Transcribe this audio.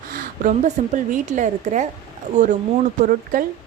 ரொம்ப சிம்பிள். வீட்டில் இருக்கிற ஒரு 3 பொருட்கள்.